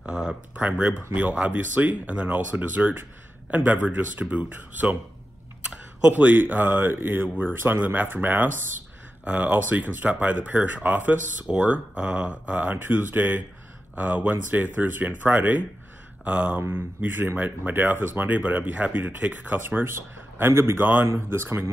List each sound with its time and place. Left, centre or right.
0.0 s a sound: centre
1.1 s speech: right
5.7 s typing: centre
6.1 s speech: right
11.4 s speech: centre; by 20.8 s right
20.8 s speech: right